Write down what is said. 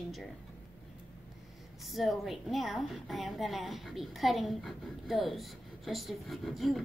Ginger. So right now, I am gonna be cutting those just a few.